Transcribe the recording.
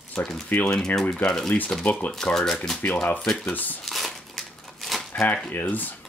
So I can feel in here, we've got at least a booklet card. I can feel how thick this pack is.